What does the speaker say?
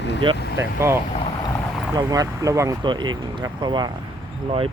เยอะแต่ก็ ระมัดระวังตัวเองครับ เพราะว่า100